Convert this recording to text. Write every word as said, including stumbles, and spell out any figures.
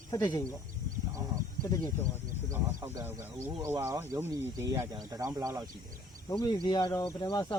ဆယ့်တစ်ကြိမ်ပေါ့ ဟုတ် ဆယ့်တစ်ကြိမ်ဖြစ်သွားပြီဖြစ်သွား ဟုတ်ကဲ့ဟုတ်ကဲ့ဟိုဟိုဟာရောရုံးမီဈေးကကျတော့တတောင်းဘယ်လောက်လောက်ရှိလဲဗျ။ လုံးမီဈေးကတော့ပထမစ